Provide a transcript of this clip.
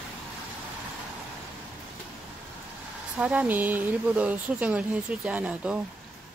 사람이 일부러 수정을 해주지 않아도.